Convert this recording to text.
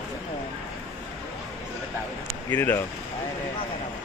Gini dong.